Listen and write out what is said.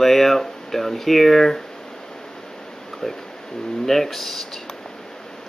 Layout down here. Click next.